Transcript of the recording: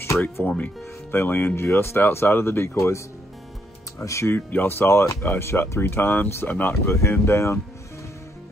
Straight for me. They land just outside of the decoys. I shoot, y'all saw it. I shot 3 times. I knocked the hen down.